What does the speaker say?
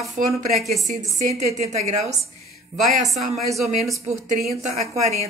Forno pré-aquecido, 180 graus, vai assar mais ou menos por 30 a 40.